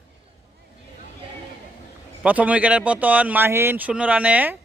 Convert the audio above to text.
প্রথম উইকেটের পতন মাহিন 0 রানে।